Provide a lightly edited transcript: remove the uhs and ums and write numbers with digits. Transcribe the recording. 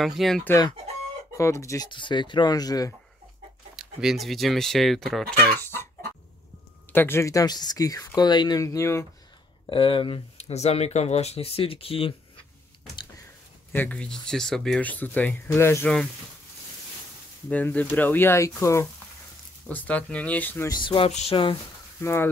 Zamknięte. Kot gdzieś tu sobie krąży. Więc widzimy się jutro. Cześć. Także witam wszystkich w kolejnym dniu. Zamykam właśnie silki. Jak widzicie sobie już tutaj leżą. Będę brał jajko. Ostatnio nieśność słabsza. No ale